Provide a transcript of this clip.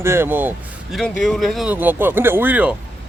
근데 뭐 이런 대우를 해줘서 고맙고요. 근데 오히려.